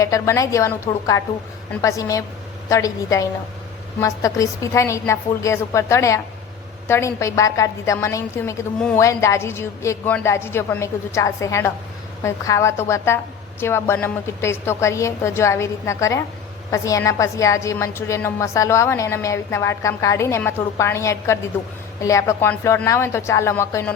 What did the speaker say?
Better બનાવી દેવાનું થોડું કાઠું અને પછી મેં તળી દીધા એને. મસ્ત ક્રિસ્પી થાય ને એ રીતના ફૂલ ગેસ ઉપર તળ્યા. તળીને પછી બહાર કાઢી દીધા. મને એમ થયું, મેં કીધું હું હોય ને દાજી જ્યું, એક ગોણ દાજી જ્યો, પણ મેં કીધું ચાલશે, હેડો. ખાવા તો બતા જેવા બને, મેં કીધું ટેસ્ટ તો કરીએ. તો જો આવી રીતના કર્યા. પછી એના પછી આ જે મંચુરિયનનો મસાલો આવે ને, એને મેં આવી રીતના વાટકામ કાઢીને એમાં થોડું પાણી એડ કરી દીધું. એટલે આપણે કોર્નફ્લોર ના હોય ને તો ચાલે, મકાઈનો.